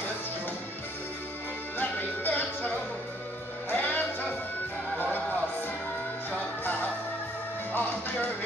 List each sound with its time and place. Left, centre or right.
1.8 s music: left
3.7 s music: left
6.6 s music: left